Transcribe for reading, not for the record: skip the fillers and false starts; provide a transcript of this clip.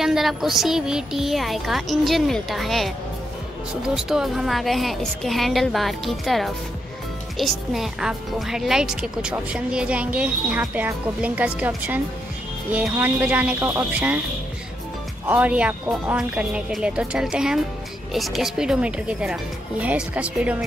अंदर आपको CVTI का इंजन मिलता है। सो दोस्तों, अब हम आ गए हैं इसके हैंडल बार की तरफ। इसमें आपको हेडलाइट्स के कुछ ऑप्शन दिए जाएंगे। यहाँ पे आपको ब्लिंकर्स के ऑप्शन, ये हॉर्न बजाने का ऑप्शन और ये आपको ऑन करने के लिए। तो चलते हैं हम इसके स्पीडोमीटर की तरफ। यह है इसका स्पीडोमीटर।